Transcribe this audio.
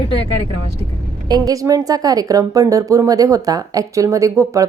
भेटूया कार्यक्रमाच्या ठिकाणी. एंगेजमेंटचा कार्यक्रम पंढरपूरमध्ये होता. ॲक्च्युअलमध्ये गोपाळ.